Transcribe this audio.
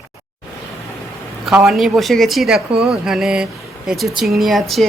খাওয়ার নিয়ে বসে গেছি। দেখো এখানে এঁচোড় চিংড়ি আছে।